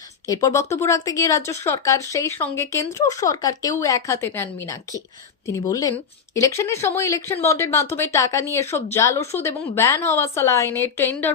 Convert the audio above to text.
এরপর বক্তব্য রাখতে গিয়ে রাজ্য সরকার, সেই সঙ্গে কেন্দ্র সরকারকেও এক হাতে নেন মীনাক্ষী। তিনি বললেন, ইলেকশনের সময় ইলেকশন বন্ডের মাধ্যমে টাকা নিয়ে এসব জাল ওষুধ এবং ব্যান হওয়া স্যালাইনের টেন্ডার।